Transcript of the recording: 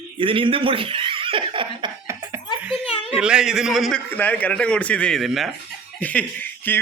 ಇದನ್ನ ಹಿಂದೆ ಮುಡ್ಕ ಇಲ್ಲ, ಇದನ್ನ ಮುಂದಕ್ಕೆ ನಾನು ಕರೆಕ್ಟಾಗಿ ಓಡಿಸಿದ್ದೀನಿ ಇದನ್ನ. ಈ.